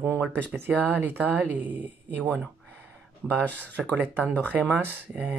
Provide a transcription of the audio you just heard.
Golpe especial y tal, y bueno, vas recolectando gemas.